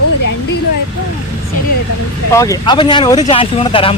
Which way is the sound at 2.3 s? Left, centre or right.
Centre.